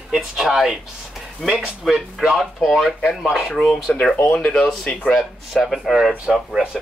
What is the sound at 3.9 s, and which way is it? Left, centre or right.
Speech, left.